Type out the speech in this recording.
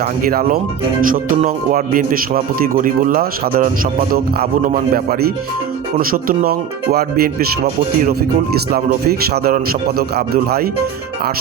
জাহাঙ্গীর আলম, ৭০ নং ওয়ার্ড বিএনপির সভাপতি গরিবুল্লাহ, সাধারণ সম্পাদক আবু নোমান ব্যাপারী, ৬৯ নং ওয়ার্ড বিএনপির সভাপতি রফিকুল ইসলাম রফিক, সাধারণ সম্পাদক আব্দুল হাই,